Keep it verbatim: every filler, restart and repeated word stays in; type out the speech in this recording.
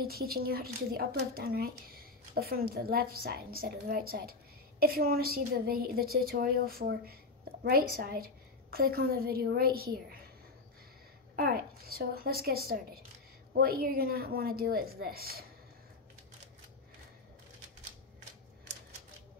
Teaching you how to do the up, left, down, right, but from the left side instead of the right side. If you want to see the video, the tutorial for the right side, click on the video right here. Alright, so let's get started. What you're gonna want to do is this.